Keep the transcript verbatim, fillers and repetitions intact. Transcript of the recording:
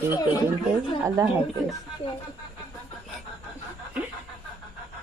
এই পর্যন্তই, আল্লাহ হাফেজ।